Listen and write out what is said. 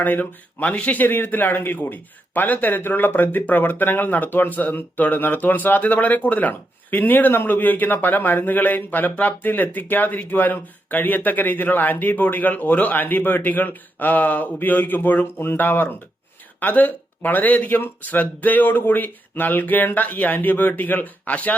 ആണെങ്കിലും മനുഷ്യ ശരീരത്തിലാണെങ്കിൽ കൂടി പലതരത്തിലുള്ള പ്രതിപ്രവർത്തനങ്ങൾ നടത്തുവാൻ സാധ്യത വളരെ കൂടുതലാണ്. പിന്നീട് നമ്മൾ ഉപയോഗിക്കുന്ന പല മരുന്നുകളെയും ഫലപ്രാപ്തിയിൽ എത്തിക്കാതിരിക്കുവാനും കഴിയത്തക്ക രീതിയിലുള്ള ആന്റിബോഡികൾ ഓരോ ആന്റിബയോട്ടിക്കുകൾ ഉപയോഗിക്കുമ്പോഴും ഉണ്ടാവാറുണ്ട്. അത് വളരെയധികം ശ്രദ്ധയോടുകൂടി നൽകേണ്ട ഈ ആന്റിബയോട്ടിക്കുകൾ.